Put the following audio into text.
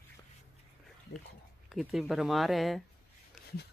देखो। कितनी भरमार है।